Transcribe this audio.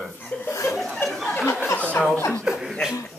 So.